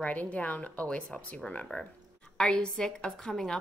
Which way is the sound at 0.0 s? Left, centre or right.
Left.